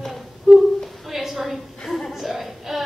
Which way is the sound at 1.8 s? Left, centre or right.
Centre.